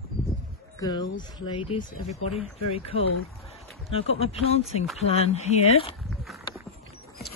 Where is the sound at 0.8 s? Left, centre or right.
Centre.